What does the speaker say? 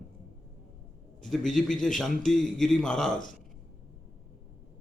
तिथे BJPचे शांतिगिरी महाराज.